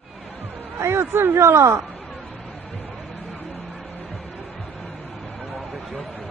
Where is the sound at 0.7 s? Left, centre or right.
Right.